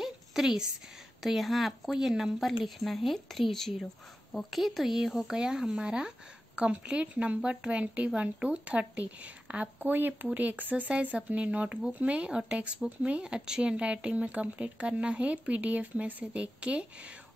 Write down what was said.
30। तो यहाँ आपको ये नंबर लिखना है 30। ओके, तो ये हो गया हमारा complete number 21 to 30। आपको ये पूरी एक्सरसाइज अपने नोटबुक में और टेक्स्ट बुक में अच्छी हैंड राइटिंग में कंप्लीट करना है, PDF में से देख के।